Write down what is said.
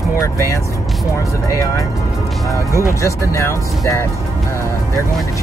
More advanced forms of AI. Google just announced that they're going to